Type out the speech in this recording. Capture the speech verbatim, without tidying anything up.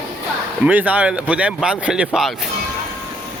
Ми зараз будемо банк Халіфакс.